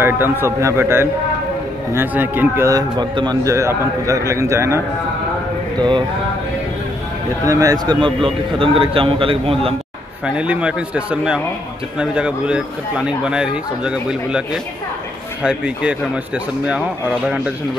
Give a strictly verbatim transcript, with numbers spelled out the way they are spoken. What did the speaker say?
Item सब यहाँ भेटाइल, यहाँ से किन के भक्त मन जो अपन पूजा करे लेकिन जाए ना। तो इतने में इसकर मैं ब्लॉग के ख़त्म करे चाहूँ, कल बहुत लंबा। फाइनली मैं एखन स्टेशन में आऊँ, जितना भी जगह बोले प्लानिंग बनाए रही सब जगह बुल बुला के खाए पी के एखन मैं स्टेशन में आऊँ और आधा घंटा जैसे।